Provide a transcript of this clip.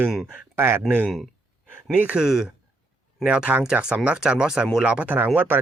181 นี่คือ แนวทางจากสำนักจันทร์วัดสายมูลาวพัฒนางวดประ